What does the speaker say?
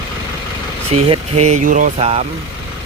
CHK Euro 3